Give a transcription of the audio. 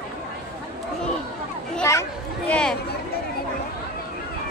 来，耶。